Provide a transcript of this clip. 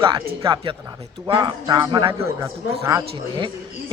ကအဓိကပြဿနာပဲ။ သူကဒါအမှန်တိုင်းပြောရင်ဗျာ သူကစားခြင်းနဲ့။